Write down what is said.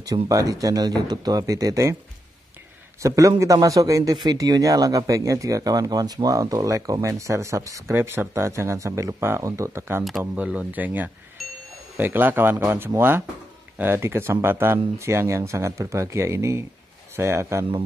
Jumpa di channel YouTube Toha BTT. Sebelum kita masuk ke inti videonya, alangkah baiknya jika kawan-kawan semua untuk like, comment, share, subscribe, serta jangan sampai lupa untuk tekan tombol loncengnya. Baiklah kawan-kawan semua, di kesempatan siang yang sangat berbahagia ini saya akan